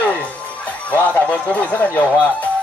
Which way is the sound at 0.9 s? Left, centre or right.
Centre.